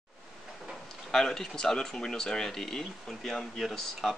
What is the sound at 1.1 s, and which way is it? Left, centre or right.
Speech, centre.